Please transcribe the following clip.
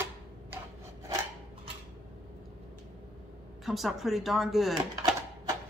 Comes out pretty darn good.